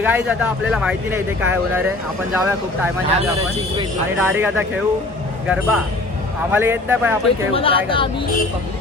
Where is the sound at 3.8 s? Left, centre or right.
Centre.